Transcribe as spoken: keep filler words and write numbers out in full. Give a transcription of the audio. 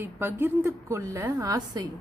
பகிர்ந்து கொள்ள ஆசை.